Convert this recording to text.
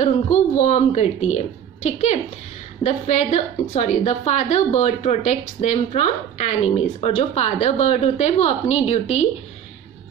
उनको वार्म करती है, ठीक है। The father bird protects them from enemies. और जो फादर बर्ड होते हैं वो अपनी ड्यूटी